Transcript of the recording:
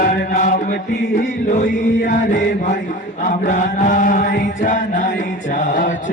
নামটি লইয়া রে ভাই আমরা নাইচা নাইচা।